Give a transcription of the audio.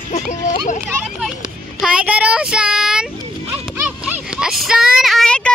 हाय करो हसन, हसन।